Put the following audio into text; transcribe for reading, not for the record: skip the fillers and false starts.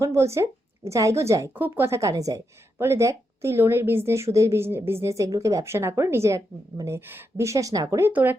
বলছে, যাই গো যায়, খুব কথা কানে যায়। বলে দেখ, তুই লোনের বিজনেস, সুদের বিজনেস এগুলোকে ব্যবসা না করে নিজের এক মানে বিশ্বাস না করে তোর।